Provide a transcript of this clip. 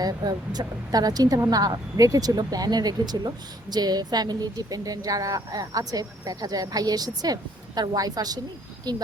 তারা চিন্তা ভাবনা রেখেছিল, প্ল্যানে রেখেছিল যে ফ্যামিলি ডিপেন্ডেন্ট যারা আছে, দেখা যায় ভাই এসেছে তার ওয়াইফ আসেনি, কিংবা।